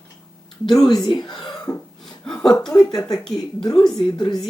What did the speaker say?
Друзі, готуйте такі друзі, друзі.